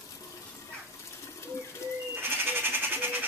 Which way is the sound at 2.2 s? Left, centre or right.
Right.